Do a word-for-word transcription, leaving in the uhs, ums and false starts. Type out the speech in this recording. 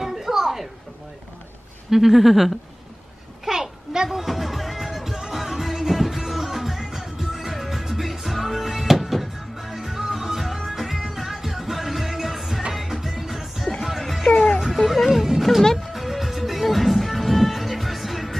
Top. Okay, level four. Come on then.